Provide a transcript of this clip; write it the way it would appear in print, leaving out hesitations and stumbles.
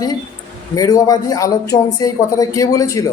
মেরুয়াবাদী আলোচ্য অংশে এই কথাটা কে বলেছিল?